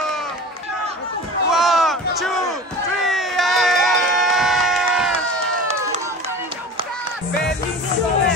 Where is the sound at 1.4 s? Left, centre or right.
Centre.